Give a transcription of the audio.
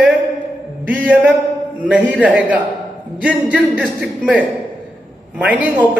DMF नहीं रहेगा। जिन जिन district में माइनिंग।